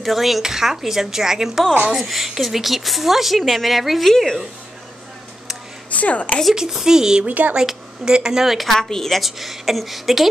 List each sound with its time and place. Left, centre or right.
0.0 s a woman's voice: centre
5.9 s a woman's voice: left
6.5 s speech: centre
7.2 s speech: right
7.5 s speech: centre
8.5 s a woman's voice: centre